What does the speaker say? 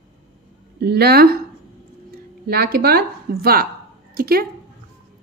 ल, ला के बाद वा, ठीक है।